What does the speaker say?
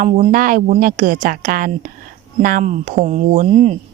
ำวุ้นได้วุ้นเนี่ยเกิดจากการนำผงวุ้น